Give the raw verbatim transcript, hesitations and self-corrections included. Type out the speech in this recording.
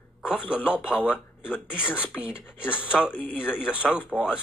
Crawford's got a lot of power. He's got decent speed. He's a he's a, he's a southpaw.